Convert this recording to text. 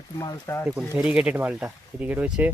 দেখুন ভেরিগেটেড মালটা এদিকে রয়েছে।